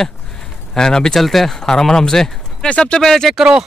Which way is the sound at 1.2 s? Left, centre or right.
Centre.